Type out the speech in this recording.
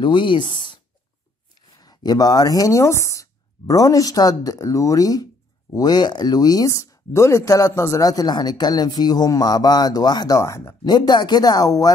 لويس. يبقى أرهينيوس، برونشتاد لوري، ولويس، دول الثلاث نظريات اللي هنتكلم فيهم مع بعض واحدة واحدة. نبدأ كده. أولا.